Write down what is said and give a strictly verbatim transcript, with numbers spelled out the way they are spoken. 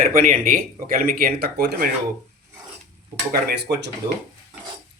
సరిపోయినాయండి. ఒకవేళ మీకు ఏం తక్కువ అయితే మీరు ఉప్పు కారం వేసుకోవచ్చు ఇప్పుడు.